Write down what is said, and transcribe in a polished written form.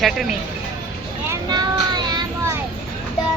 ચટણી. એમ ના હોય, આમ હોય.